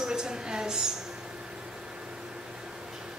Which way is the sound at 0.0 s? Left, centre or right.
Centre.